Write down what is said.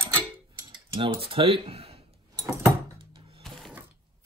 Now it's tight.